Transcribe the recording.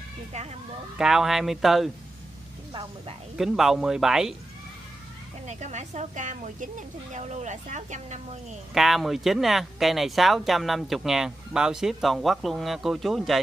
Chiều cao 24. Cao 24. Kính bầu 17. Kính bầu 17. Cây này có mã số K19 em xin giao lưu là 650.000. K19 nha, cây này 650.000, bao ship toàn quốc luôn nha cô chú anh chị.